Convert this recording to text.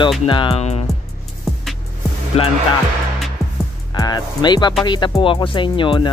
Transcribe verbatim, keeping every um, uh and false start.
Loob ng planta. At may ipapakita po ako sa inyo na.